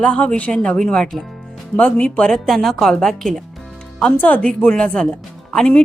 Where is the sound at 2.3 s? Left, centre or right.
Centre.